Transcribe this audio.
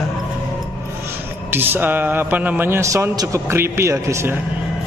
Di apa namanya, sound cukup creepy ya guys ya.